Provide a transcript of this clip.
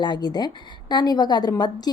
ಆಗಿದೆ. ನಾನಿವಾಗ ಅದ್ರ ಮಧ್ಯೆ.